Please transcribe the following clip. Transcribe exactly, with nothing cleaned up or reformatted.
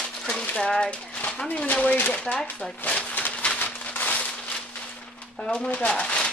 Pretty bag. I don't even know where you get bags like this. Oh my gosh.